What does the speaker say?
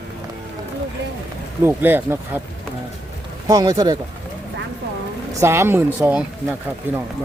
ลูกแรก ลูกแรกนะครับ ห้องไว้เท่าไหร่ก่อน 32 32,000นะครับพี่น้อง